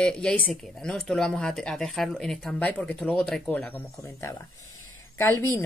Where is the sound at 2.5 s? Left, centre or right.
Centre.